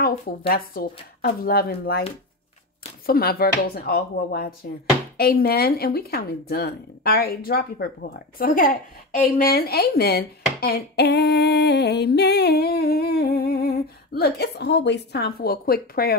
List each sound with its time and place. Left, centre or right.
0.5 s speech: left
3.1 s speech: left
5.1 s female singing: left